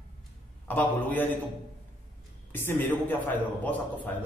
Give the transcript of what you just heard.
अब आप बोलोगे यार ये तो इससे मेरे को क्या फायदा होगा? बॉस आपका फायदा।